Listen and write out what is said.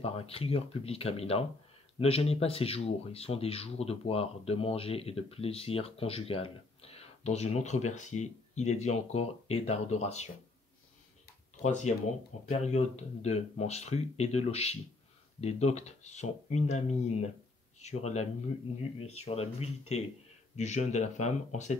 Par un crieur public à Mina, ne jeûnez pas ces jours, ils sont des jours de boire, de manger et de plaisir conjugal. Dans une autre verset, il est dit encore et d'adoration. Troisièmement, en période de menstrues et de lochies, les doctes sont unanimes sur la nullité du jeûne de la femme en cette